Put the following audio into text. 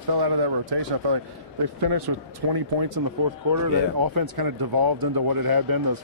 Fell out of that rotation. I felt like they finished with 20 points in the fourth quarter. Yeah. The offense kind of devolved into what it had been those